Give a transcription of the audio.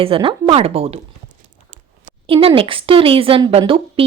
ಅನ್ನ ಮಾಡಬಹುದು. ಇನ್ನು ನೆಕ್ಸ್ಟ್ ರೀಸನ್ ಬಂದು.